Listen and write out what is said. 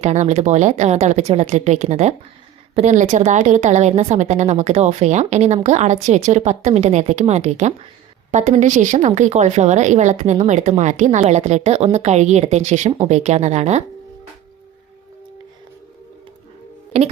നമ്മളിതുപോലെ തിളപ്പിച്ച വെള്ളത്തിലിട്ട് വെക്കുന്നത്. അപ്പോൾ ഇത് ചെറുതായിട്ടൊരു തിള വരുന്ന സമയത്ത് തന്നെ നമുക്കിത് ഓഫ് ചെയ്യാം. ഇനി നമുക്ക് അടച്ച് വെച്ച് ഒരു 10 മിനിറ്റ് നേരത്തേക്ക് മാറ്റി വയ്ക്കാം. 10 മിനിറ്റിന് ശേഷം നമുക്ക് ഈ കോളിഫ്ലവർ ഈ വെള്ളത്തിൽ നിന്നും എടുത്ത് മാറ്റി നല്ല വെള്ളത്തിലിട്ട് ഒന്ന് കഴുകിയെടുത്തതിന് ശേഷം ഉപയോഗിക്കാവുന്നതാണ്. ഇനി